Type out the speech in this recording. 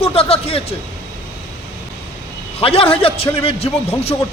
টাকা খেয়েছে, হাজার হাজার ছেলেমেয়ের জীবন ধ্বংস করছে।